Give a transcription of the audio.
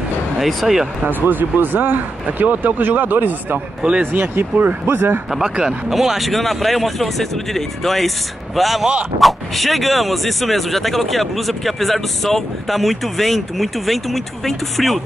É isso aí, ó. Nas ruas de Busan. Aqui é o hotel que os jogadores estão. Rolezinho aqui por Busan. Tá bacana. Vamos lá, chegando na praia eu mostro pra vocês tudo direito. Então é isso. Vamos! Chegamos, isso mesmo. Já até coloquei a blusa porque apesar do sol, tá muito vento, muito vento, muito vento frio.